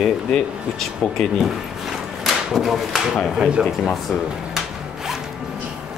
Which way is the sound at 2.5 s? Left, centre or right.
Centre.